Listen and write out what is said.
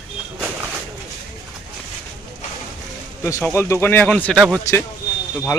তো সকল দোকানে এখন সেট হচ্ছে, তো ভালো।